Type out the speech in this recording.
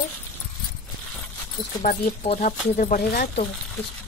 उसके बाद ये पौधा फिर बढ़ेगा तो।